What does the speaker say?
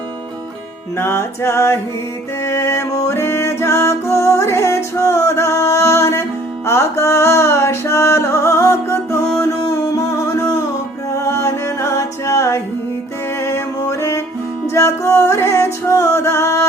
না চাহিতে মোরে যা করেছ দান, আকাশ আলোক তনু মন প্রাণ। না চাহিতে মোরে যা করেছ দান।